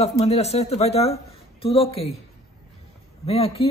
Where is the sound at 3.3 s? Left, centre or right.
Centre.